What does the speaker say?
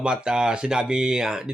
At sinabi